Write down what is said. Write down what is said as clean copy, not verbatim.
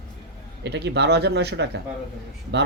এটা কি 12,900 টাকা? 12,900।